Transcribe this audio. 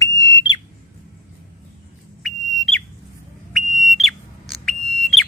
(no speech)